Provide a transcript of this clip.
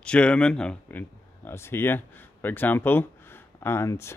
German, as here, for example, and